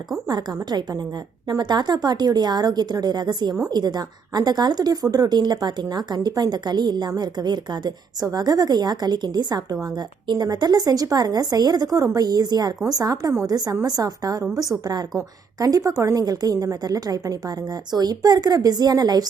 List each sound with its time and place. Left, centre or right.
0.3 s a woman's voice: right